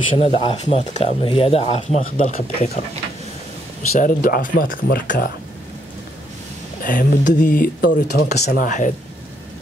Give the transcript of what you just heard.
Institutionada caafimaadka ama hay-adaha caafimaadka dalka bixi karo. Wasaaradda caafimaadka marka muddadii dhowr iyo tobanka sano ahayd.